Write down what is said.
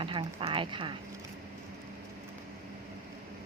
ทางซ้ายค่ะ